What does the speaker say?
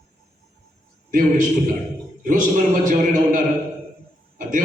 దేవుడు ఇస్తున్నాడు. ఈరోజు మన మధ్య ఎవరైనా ఉన్నారా? ఆ దేవుడు.